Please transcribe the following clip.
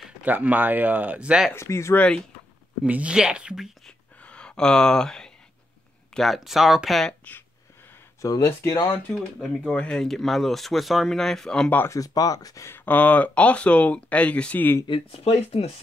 Got my Zaxby's ready. My Zaxby's. Got Sour Patch. So let's get on to it. Let me go ahead and get my little Swiss Army knife, unbox this box. Also, as you can see, it's placed in the